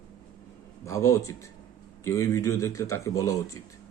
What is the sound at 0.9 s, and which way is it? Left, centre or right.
A man's voice, centre.